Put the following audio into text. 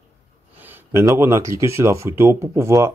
Maintenant qu'on a cliqué sur la photo, pour pouvoir